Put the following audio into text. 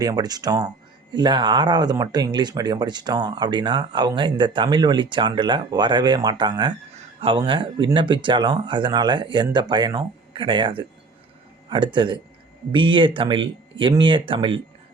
படிச்சிட்டோம், இல்லை ஆறாவது மட்டும் இங்கிலீஷ் மீடியம் படிச்சிட்டோம் அப்படின்னா அவங்க இந்த தமிழ் வழி சான்றில் வரவே மாட்டாங்க. அவங்க விண்ணப்பித்தாலும் அதனால் எந்த பயனும் கிடையாது. அடுத்தது பிஏ தமிழ், எம்ஏ தமிழ்.